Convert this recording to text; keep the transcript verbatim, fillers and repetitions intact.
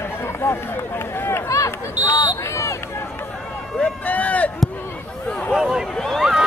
Rip it!